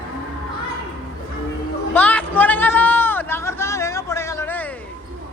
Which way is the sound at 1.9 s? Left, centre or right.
Centre.